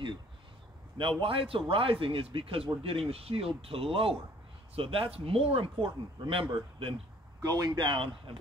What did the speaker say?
Now, why it's a rising is because we're getting the shield to lower. So that's more important, remember, than going down and